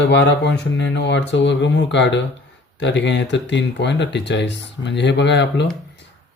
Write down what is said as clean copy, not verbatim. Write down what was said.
12.098चं वर्गमूळ काढलं, त्या ठिकाणी येतं 3.48. म्हणजे हे बघा आपलं.